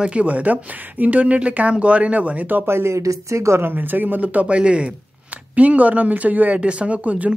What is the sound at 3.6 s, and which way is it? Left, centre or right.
Speech, right.